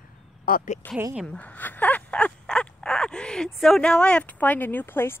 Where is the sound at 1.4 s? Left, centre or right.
Left; by 3.8 s centre.